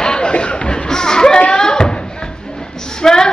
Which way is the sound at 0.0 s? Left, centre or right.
Left.